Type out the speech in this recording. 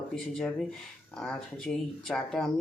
অফিসে যাবে। আর হচ্ছে এই চাটা আমি।